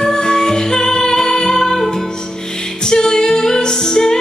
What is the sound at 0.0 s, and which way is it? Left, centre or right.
Music, left.